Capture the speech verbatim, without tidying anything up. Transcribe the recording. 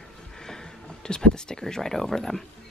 Just put the stickers right over them.